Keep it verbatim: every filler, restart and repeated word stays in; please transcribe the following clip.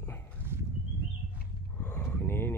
Ini, ini.